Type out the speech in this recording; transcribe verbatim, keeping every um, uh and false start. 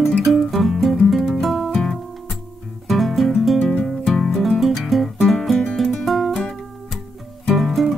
(no speech)